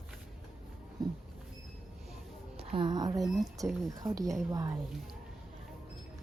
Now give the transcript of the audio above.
หาอะไรไม่เจอเข้า DIY.